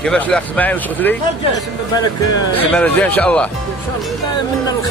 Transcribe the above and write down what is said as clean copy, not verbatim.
كيفاش الأخ إسماعيل، واش قلت لي؟ بالك. السمانه الجاية ان شاء الله. ان شاء الله من.